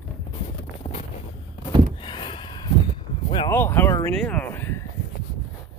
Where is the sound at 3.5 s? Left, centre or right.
Centre.